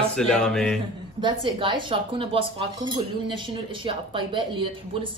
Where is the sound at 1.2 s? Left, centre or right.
Centre.